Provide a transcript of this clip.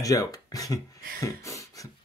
Joke.